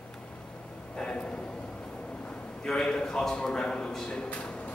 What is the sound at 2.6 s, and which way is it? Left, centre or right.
A man's voice, centre.